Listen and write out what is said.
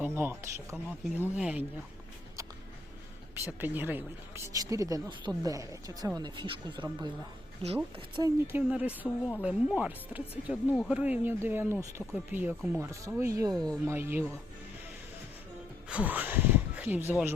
Шоколад, шоколад Міленіо. 55 гривень, 54,99. Оце вони фішку зробили. Жовтих ценників нарисували. Марс 31 гривню 90 копійок Марс. Ой, йо-майо. Фух, хліб зважу.